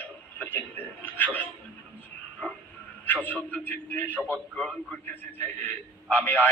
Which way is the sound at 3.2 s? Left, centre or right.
Left.